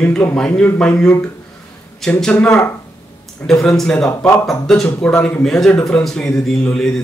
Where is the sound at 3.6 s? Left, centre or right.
Centre.